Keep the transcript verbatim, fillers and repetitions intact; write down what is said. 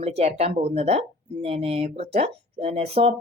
നമ്മൾ ചേർക്കാൻ പോകുന്നത് പിന്നെ കുറച്ച് പിന്നെ സോപ്പ്.